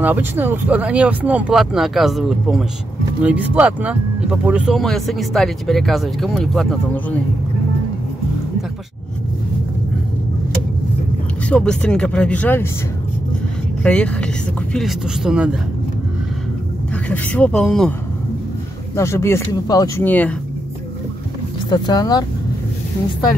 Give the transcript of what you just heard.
Обычно они в основном платно оказывают помощь. Но и бесплатно. И по полису ОМС они стали теперь оказывать. Кому они платно-то нужны? Так, пошли. Все, быстренько пробежались, проехались, закупились то, что надо. Так, всего полно. Даже бы если бы Палычу не стационар, не стали.